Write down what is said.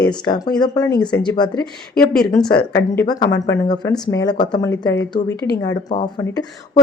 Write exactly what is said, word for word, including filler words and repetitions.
டேஸ்ட்டாக இருக்கும். இதை போல் நீங்கள் செஞ்சு பார்த்துட்டு எப்படி இருக்குன்னு ச கண்டிப்பாக கமெண்ட் பண்ணுங்கள் ஃப்ரெண்ட்ஸ். மேலே கொத்தமல்லி தழையை தூவிட்டு நீங்கள் அடுப்பை ஆஃப் பண்ணிவிட்டு.